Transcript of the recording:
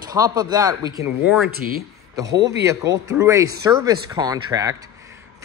Top of that, we can warranty the whole vehicle through a service contract.